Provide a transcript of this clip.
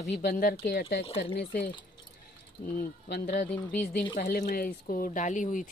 अभी बंदर के अटैक करने से 15 दिन 20 दिन पहले मैं इसको डाली हुई थी।